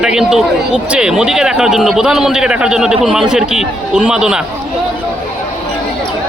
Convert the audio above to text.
কিন্তু উপচে মোদিকে দেখার জন্য, প্রধানমন্ত্রীকে দেখার জন্য দেখুন মানুষের কি উন্মাদনা।